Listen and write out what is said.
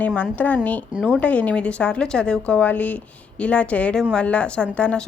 మంత్రాన్ని 108 సార్లు చదువుకోవాలి. ఇలా చేయడం వల్ల సంతాన